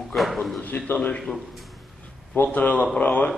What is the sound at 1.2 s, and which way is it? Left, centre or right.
Speech, centre.